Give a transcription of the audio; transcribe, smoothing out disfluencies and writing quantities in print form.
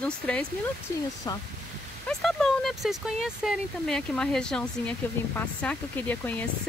Uns 3 minutinhos só. Mas tá bom, né? Pra vocês conhecerem também aqui uma regiãozinha que eu vim passear, que eu queria conhecer.